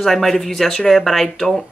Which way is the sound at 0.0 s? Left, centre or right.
Centre.